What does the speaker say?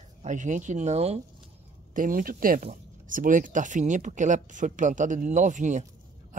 A gente não tem muito tempo. A cebolinha que tá fininha porque ela foi plantada de novinha.